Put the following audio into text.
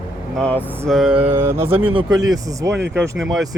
На заміну коліс дзвонять, кажуть, немає.